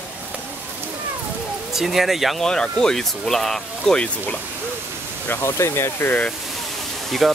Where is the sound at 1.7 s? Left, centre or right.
Centre.